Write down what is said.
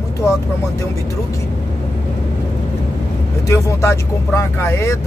Muito alto para manter um bitruque. Eu tenho vontade de comprar uma carreta.